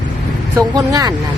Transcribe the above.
ส่งคนงานน่ะ